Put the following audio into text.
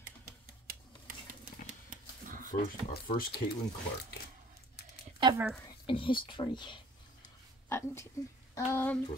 Our first Caitlin Clark. Ever in history.